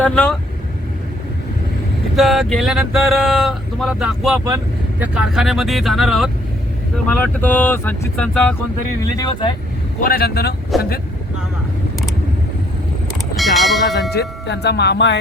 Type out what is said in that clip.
मित्रांनो, तिथं गेल्यानंतर तुम्हाला दाखवू, आपण त्या कारखान्यामध्ये जाणार आहोत. तर मला वाटतं तो संचित त्यांचा कोणतरी रिलेटिव्हच आहे. कोण आहे शंतनू? संचित मामा. अच्छा, हा बघा, संचित त्यांचा मामा आहे.